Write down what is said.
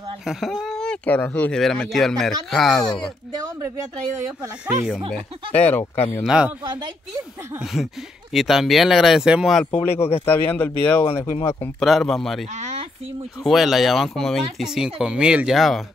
Ay, que no se hubiera metido al mercado. De hombre hubiera traído yo para la casa. Sí, hombre. Pero camionada. Como cuando hay pinta. Y también le agradecemos al público que está viendo el video donde fuimos a comprar, va, Mari. Ah, sí, muchísimas Juela, ya van como 25,000 ya va.